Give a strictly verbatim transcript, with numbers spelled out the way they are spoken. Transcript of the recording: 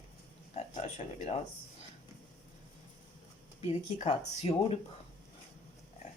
Hatta şöyle biraz bir iki kat yoğurup. Evet.